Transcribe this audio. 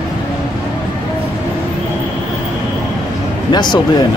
Nestled in